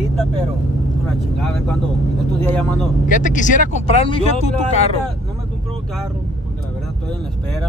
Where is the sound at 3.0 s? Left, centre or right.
Left.